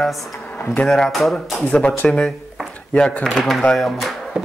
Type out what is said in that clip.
Teraz generator i zobaczymy, jak wyglądają.